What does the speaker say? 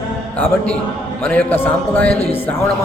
కాబట్టి మన యొక్క సాంప్రదాయంలో ఈ శ్రావణ.